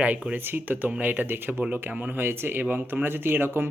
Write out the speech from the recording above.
Try করেছি। তো তোমরা এটা দেখে বলো কেমন হয়েছে, এবং তোমরা যদি এরকম।